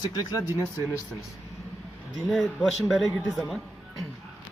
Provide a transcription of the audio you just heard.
Sıklıkla dine sığınırsınız? Dine başım belaya girdiği zaman.